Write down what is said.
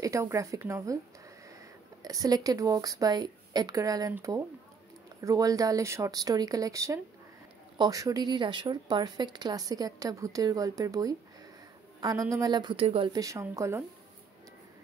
এটাও graphic novel. Selected works by Edgar Allan Poe, Roald ডালের short story collection, অশরীরীর আসর, perfect classic একটা ভূতের গল্পের বই, আনন্দমেলা ভূতের গল্পের সংকলন।